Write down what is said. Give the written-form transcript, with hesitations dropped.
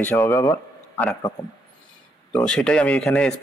হিসাব হবে আবার আর এক রকম। তো সেটাই আমি এখানে।